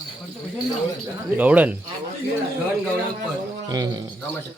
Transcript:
गवळण.